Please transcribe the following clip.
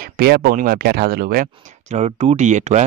ဘေးကပုံလေးမှာပြထားသလိုပဲကျွန်တော်တို့ 2D အတွက်